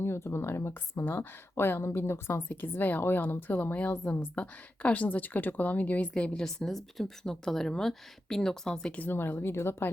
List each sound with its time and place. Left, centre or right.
0.0 s a woman's voice: left